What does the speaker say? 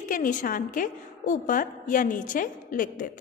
के निशान के ऊपर या नीचे लिख देते।